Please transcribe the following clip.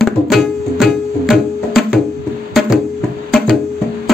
(no speech)